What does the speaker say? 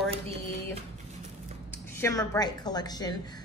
For the Shimmerbright collection,